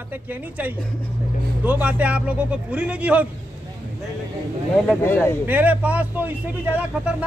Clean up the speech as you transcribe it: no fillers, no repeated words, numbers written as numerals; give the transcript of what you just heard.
बातें कहनी चाहिए। दो बातें आप लोगों को पूरी लगी होगी। मेरे पास तो इससे भी ज्यादा खतरनाक।